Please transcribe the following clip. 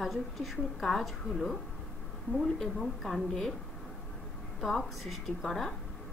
ভাজক টিস্যুর কাজ হলো মূল এবং কাণ্ডের ত্বক সৃষ্টি করা।